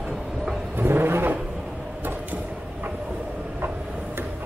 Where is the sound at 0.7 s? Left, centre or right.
Right.